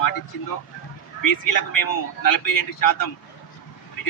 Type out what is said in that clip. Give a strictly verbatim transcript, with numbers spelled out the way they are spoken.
మాటిచ్చిందో, బీసీలకు మేము నలభై రెండు శాతం.